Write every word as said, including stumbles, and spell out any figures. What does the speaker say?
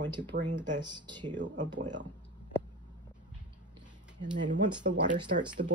Going to bring this to a boil. And then once the water starts to boil,